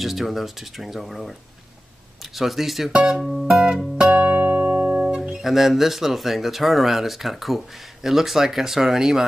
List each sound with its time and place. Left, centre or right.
0.0 s speech: centre
2.3 s speech: centre
2.9 s speech: centre
3.2 s music: centre
4.2 s music: right
5.3 s speech: centre